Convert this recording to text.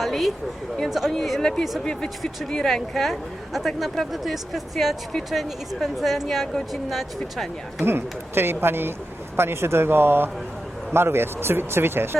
Więc oni lepiej sobie wyćwiczyli rękę, a tak naprawdę to jest kwestia ćwiczeń i spędzenia godzin na ćwiczeniach. Czyli pani się tylko malujesz, ćwiczysz.